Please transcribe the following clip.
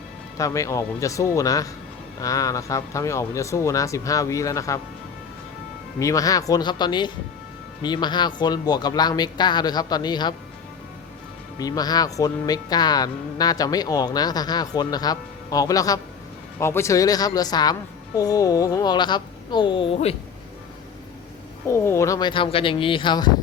ถ้าไม่ออกผมจะสู้นะ นะครับ ถ้าไม่ออกผมจะสู้นะ15วิแล้วนะครับ มีมา5คนครับตอนนี้ มีมา5คนบวกกับร่างเมกาด้วยครับตอนนี้ครับ มีมา5คนเมกาน่าจะไม่ออกนะ ถ้า5คนนะครับ ออกไปแล้วครับ ออกไปเฉยเลยครับ เหลือ3โอ้โห ผมออกแล้วครับ โอ้ย โอ้โหทำไมทำกันอย่างนี้ครับ